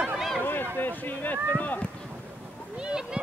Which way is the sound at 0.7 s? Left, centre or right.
Left.